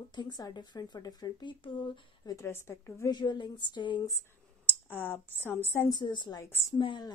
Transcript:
Things are different for different people with respect to visual instincts, some senses like smell.